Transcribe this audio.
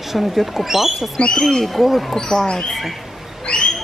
Что он идет купаться? Смотри, голубь купается.